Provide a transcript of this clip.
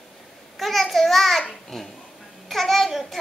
カラスは辛いの。